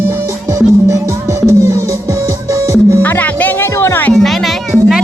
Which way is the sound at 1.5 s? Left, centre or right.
Right.